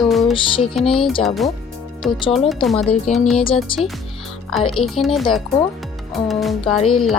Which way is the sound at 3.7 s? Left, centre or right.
Centre.